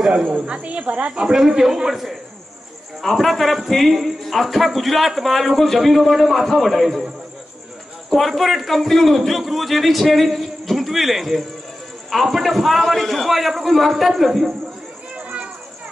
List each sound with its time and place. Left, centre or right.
0.6 s speech: right
1.3 s a man's voice: centre
3.0 s speech: centre
8.1 s speech: centre
15.1 s a sound: right